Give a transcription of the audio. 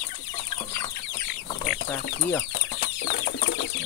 Vou botar aqui, ó.